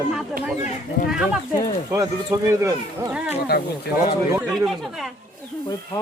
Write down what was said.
শোনেন, দুটো ছবি মেরে দেবেন। হ্যাঁ, দেরি করবেন না।